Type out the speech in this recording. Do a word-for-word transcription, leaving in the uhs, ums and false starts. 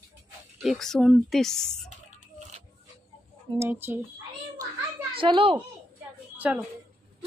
एक सौ उनतीस नहीं चाहिए। चलो चलो।